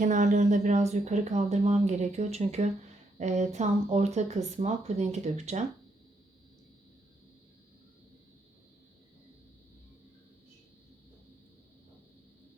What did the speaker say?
Kenarlarını da biraz yukarı kaldırmam gerekiyor. Çünkü tam orta kısma pudingi dökeceğim.